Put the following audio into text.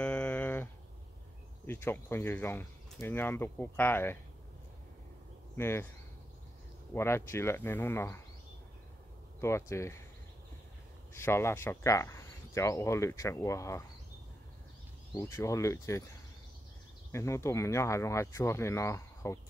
Ib tsoom phooj ywg zoo, nej nyob ntuj qub qab es nej ua dab tsi lawm niaj hnub no? Tuaj ces so laj so kam, cov ua hauj lwm tseem ua, kuv tsis ua hauj lwm ces niaj hnub tuaj mus nyob hav zoov hav tsuag li no haus.